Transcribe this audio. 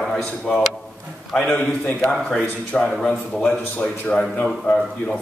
And I said, well, I know you think I'm crazy trying to run for the legislature. I know you don't.